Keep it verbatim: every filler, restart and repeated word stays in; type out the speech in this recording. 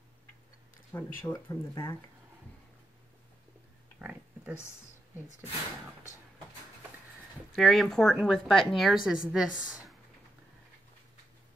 I want to show it from the back. Right, this needs to be out. Very important with buttonieres is this.